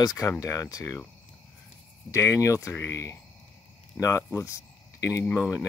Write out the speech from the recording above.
Does come down to Daniel 3, not let's any moment.